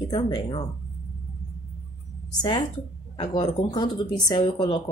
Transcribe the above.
Também, ó. Certo? Agora, com o canto do pincel, eu coloco